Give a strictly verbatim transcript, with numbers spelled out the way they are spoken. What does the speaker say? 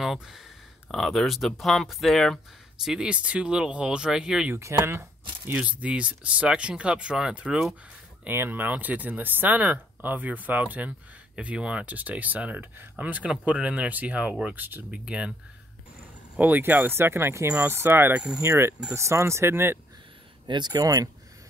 Uh, there's the pump there. See these two little holes right here? You can use these suction cups, run it through, and mount it in the center of your fountain if you want it to stay centered. I'm just gonna put it in there and see how it works to begin. Holy cow, the second I came outside, I can hear it. The sun's hitting it. It's going.